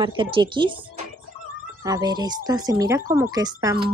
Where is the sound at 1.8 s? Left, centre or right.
Centre.